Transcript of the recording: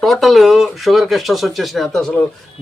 Total sugar crystals వచ్చేసినాయి. అంత అసలు.